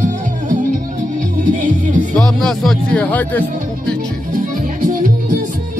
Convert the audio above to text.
Doamna soție, haideți cu pupicii.